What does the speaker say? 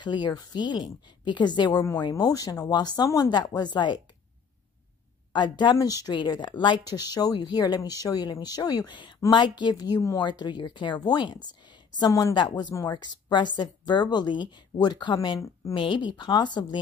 clear feeling because they were more emotional, while someone that was like a demonstrator that liked to show you, here, let me show you, let me show you, might give you more through your clairvoyance. Someone that was more expressive verbally would come in maybe possibly.